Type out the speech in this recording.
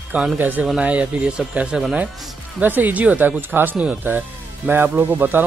कान कैसे बनाए या फिर ये सब कैसे बनाए। वैसे इजी होता है, कुछ खास नहीं होता है। मैं आप लोगों को बता रहा